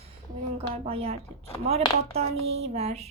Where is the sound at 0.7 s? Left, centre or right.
Right.